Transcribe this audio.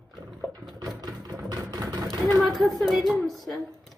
Anne makası verir misin?